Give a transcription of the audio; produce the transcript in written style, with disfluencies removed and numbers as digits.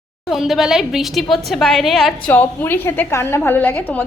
সন্ধেবেলায় বৃষ্টি পড়ছে বাইরে, আর চপ মুড়ি খেতে কান্না ভালো লাগে তোমাদের।